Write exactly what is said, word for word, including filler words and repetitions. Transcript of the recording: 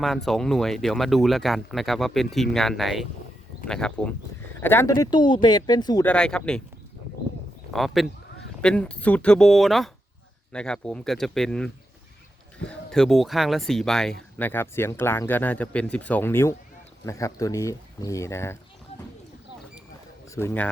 มาณ สอง หน่วย เดี๋ยวมาดูแล้วกันนะครับ ว่าเป็นทีมงานไหน นะครับผมอาจารย์ตัวนี้ตู้เบสเป็นสูตรอะไรครับนี่ อ๋อเป็นเป็นสูตรเทอร์โบเนาะ นะครับผมก็จะเป็น เทอร์โบข้างละ สี่ ใบนะครับ เสียงกลางก็น่าจะเป็น สิบสอง นิ้วนะครับ ตัวนี้นี่นะฮะ สวยงาม